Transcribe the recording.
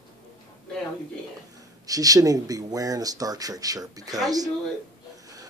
Now you can. She shouldn't even be wearing a Star Trek shirt because... How you do it?